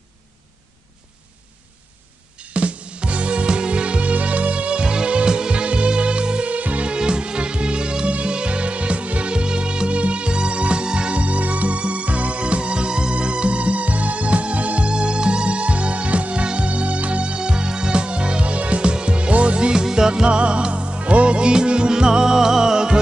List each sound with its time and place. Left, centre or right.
2.4 s music: right
6.5 s music: right
7.0 s music: right
9.3 s music: right
14.9 s music: right
19.7 s music: right
20.2 s music: right
21.4 s music: right